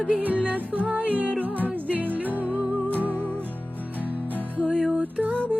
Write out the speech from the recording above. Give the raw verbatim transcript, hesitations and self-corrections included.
Біль на двоє розділю, твою утому.